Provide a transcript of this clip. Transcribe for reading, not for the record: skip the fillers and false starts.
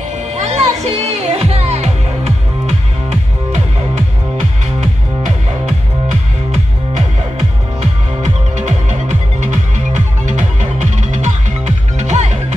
来热情。